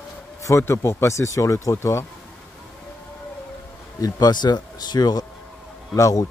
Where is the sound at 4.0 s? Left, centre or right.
Left.